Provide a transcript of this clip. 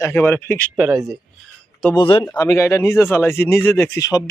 একেবারে ফিক্সড প্রাইজে। তো বোঝেন, আমি গাড়িটা নিজে চালাইছি, নিজে দেখছি সব।